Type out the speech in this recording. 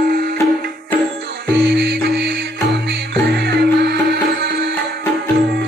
तो मेरे देखो में मरमा।